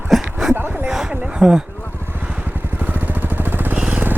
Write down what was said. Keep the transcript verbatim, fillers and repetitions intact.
കറക്കല്ലേ, കറക്കല്ലേ.